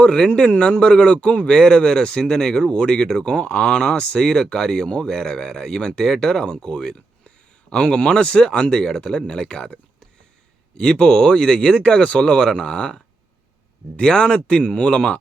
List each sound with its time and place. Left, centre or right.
0.0 s speech: centre
10.8 s speech: left
12.2 s speech: centre
13.9 s speech: left